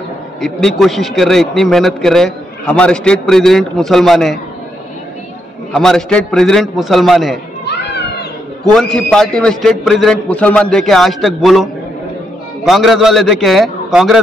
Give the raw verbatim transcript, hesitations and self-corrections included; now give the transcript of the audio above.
इतनी कोशिश कर रहे हैं, इतनी मेहनत कर रहे हैं। हमारे स्टेट प्रेसिडेंट मुसलमान है, हमारे स्टेट प्रेसिडेंट मुसलमान है। कौन सी पार्टी में स्टेट प्रेसिडेंट मुसलमान देखे आज तक बोलो? कांग्रेस वाले देखे हैं? कांग्रेस।